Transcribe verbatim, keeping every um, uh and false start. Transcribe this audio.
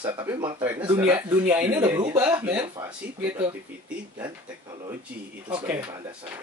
Tapi memang trennya sekarang Dunia dunia ini udah dunianya berubah, men. Inovasi, Gitu. Productivity, dan teknologi itu Oke. sebagai bahan dasarnya.